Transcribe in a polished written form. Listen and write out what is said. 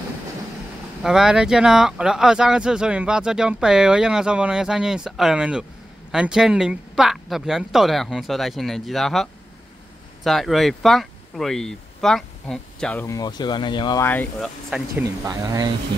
拜拜，再见喽！我的23个次数引发浙江北河沿岸双方的3012门组，3008的平安豆太阳红色带新的吉他号，在瑞芳红加入红我修改那天，拜拜！我的3008，要。